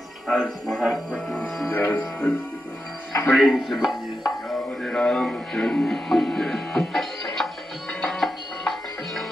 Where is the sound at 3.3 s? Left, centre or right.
Centre.